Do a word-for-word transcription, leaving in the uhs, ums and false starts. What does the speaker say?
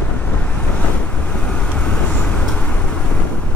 (no speech)